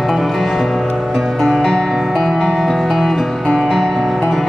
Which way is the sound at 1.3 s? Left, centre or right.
Centre.